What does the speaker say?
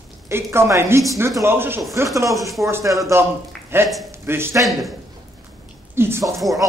Ik kan mij niets nuttelozers of vruchtelozers voorstellen dan het bestendigen. Iets wat voor